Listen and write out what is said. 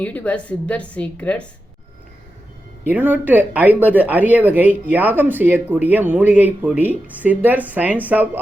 YouTuber Siddhar secrets. 250 அரிய வகை யாகம் செய்யக்கூடிய மூலிகை பொடி, சித்தர் சயின்ஸ் ஆஃப்.